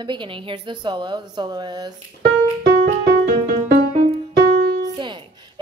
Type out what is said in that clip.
The beginning, here's the solo. The solo is sing.